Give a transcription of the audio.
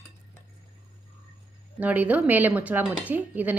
ನೋಡಿ, ಇದು ಮೇಲೆ ಮುಚ್ಚಳ ಮುಚ್ಚಿ ಇದನ್ನು.